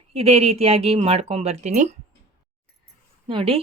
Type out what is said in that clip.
ಇದೇ ರೀತಿಯಾಗಿ ಮಾಡ್ಕೊಂಬರ್ತೀನಿ ನೋಡಿ.